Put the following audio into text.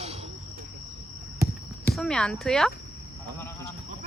숨이 안 트여?